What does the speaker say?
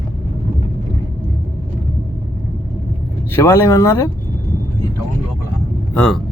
శివాలయం అన్నారు. అది టౌన్ లోపల.